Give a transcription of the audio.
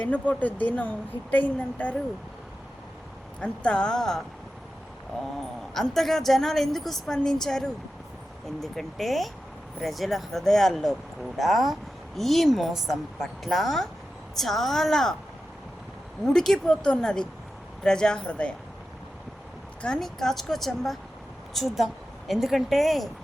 వెన్నుపోటు దినం హిట్ అయిందంటారు? అంతగా జనాలు ఎందుకు స్పందించారు? ఎందుకంటే ప్రజల హృదయాల్లో కూడా ఈ మోసం పట్ల చాలా ఉడికిపోతున్నది ప్రజాహృదయం. కానీ కాచుకో చెంబా, చూద్దాం. ఎందుకంటే.